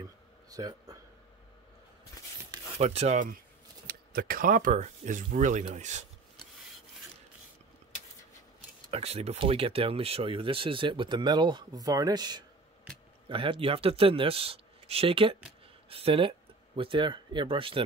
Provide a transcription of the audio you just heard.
So, but the copper is really nice. Actually, before we get there, let me show you. This is it with the metal varnish. You have to thin this. Shake it, thin it with their airbrush thinner.